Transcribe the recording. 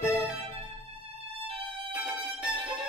(no speech)